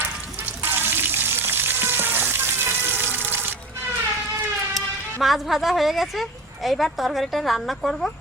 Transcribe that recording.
মাছ ভাজা হয়ে গেছে, এইবার তরকারিটা রান্না করব।